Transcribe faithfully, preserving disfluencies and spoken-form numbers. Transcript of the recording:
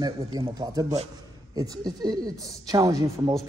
Met with the omoplata, but it's, it's, it's challenging for most